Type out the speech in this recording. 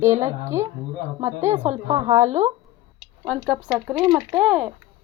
ಏಲಕ್ಕಿ ಮತ್ತು ಸ್ವಲ್ಪ ಹಾಲು, 1 ಕಪ್ ಸಕ್ಕರೆ ಮತ್ತು.